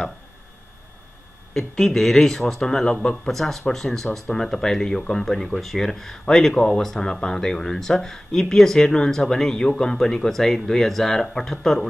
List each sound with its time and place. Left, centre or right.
1.5 s speech: centre